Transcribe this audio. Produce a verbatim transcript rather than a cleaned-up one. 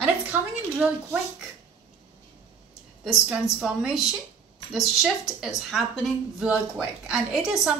And it's coming in real quick. This transformation, this shift is happening real quick. And it is something.